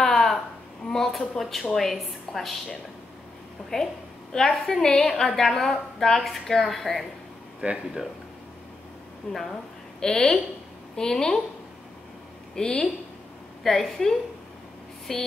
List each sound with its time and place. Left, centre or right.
0.0 s a sound: centre
1.4 s a woman's voice: centre
7.6 s speech: right
9.3 s a woman's voice: centre
12.5 s a woman's voice: centre